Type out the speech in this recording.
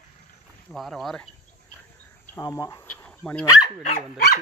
வாரேன் வாரேன். ஆமாம், மணி வாசு வெளியே வந்துருச்சு.